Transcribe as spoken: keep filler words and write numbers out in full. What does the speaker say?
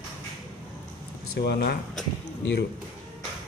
Kasih warna biru.